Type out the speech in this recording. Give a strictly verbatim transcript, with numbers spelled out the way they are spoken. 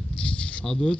А до